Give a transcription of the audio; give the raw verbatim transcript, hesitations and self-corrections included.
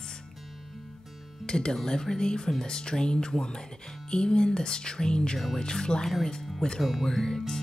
To deliver thee from the strange woman, even the stranger which flattereth with her words.